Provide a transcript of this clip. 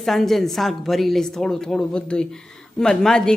સાંજે ને શાક ભરી લઈશ થોડું થોડું બધું. અમારે મા.